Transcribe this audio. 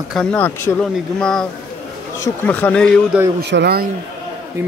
ענק שלא נגמר, שוק מחנה יהודה ירושלים. עם